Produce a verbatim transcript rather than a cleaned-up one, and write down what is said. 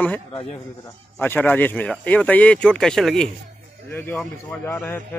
है राजेश मिश्रा। अच्छा, राजेश मिश्रा, ये बताइए चोट कैसे लगी है? ये जो हम बिस्वा जा रहे थे।